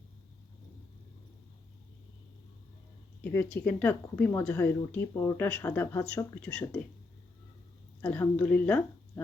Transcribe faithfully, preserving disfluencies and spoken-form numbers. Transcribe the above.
এবার চিকেনটা খুবই মজা হয় রুটি, পরোটা, সাদা ভাত সব কিছুর সাথে। আলহামদুলিল্লাহ।